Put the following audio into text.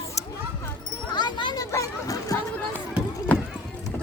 Anne, ben buradan.